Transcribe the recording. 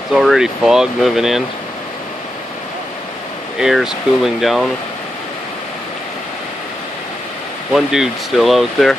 It's already fog moving in. The air's cooling down. One dude's still out there.